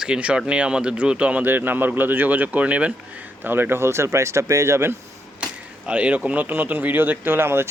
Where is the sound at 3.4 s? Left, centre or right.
Right.